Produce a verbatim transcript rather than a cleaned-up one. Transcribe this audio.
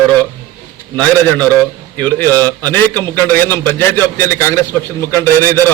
ಅವರು, ನಾಗರಾಜಣ್ಣವರು, ಇವರು ಅನೇಕ ಮುಖಂಡರು, ಏನು ನಮ್ಮ ಪಂಚಾಯತಿ ವ್ಯಾಪ್ತಿಯಲ್ಲಿ ಕಾಂಗ್ರೆಸ್ ಪಕ್ಷದ ಮುಖಂಡರು ಏನೇ ಇದ್ದಾರೋ.